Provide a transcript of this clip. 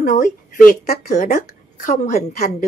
Nói việc tách thửa đất không hình thành.